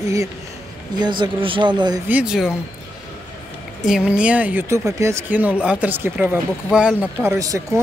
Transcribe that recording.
И я загружала видео, и мне YouTube опять кинул авторские права. Буквально пару секунд.